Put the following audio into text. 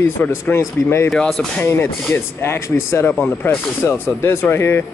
For the screens to be made. They're also painted to get actually set up on the press itself. So this right here